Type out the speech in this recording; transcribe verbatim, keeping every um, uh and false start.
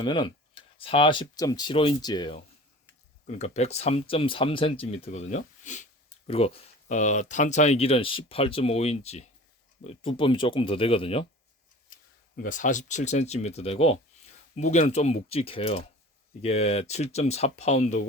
하면은 사십 점 칠오 인치예요. 그러니까 백삼 점 삼 센티미터거든요. 그리고 어, 탄창의 길이는 십팔 점 오 인치, 두꺼움이 조금 더 되거든요. 그러니까 사십칠 센티미터 되고 무게는 좀 묵직해요. 이게 칠 점 사 파운드고.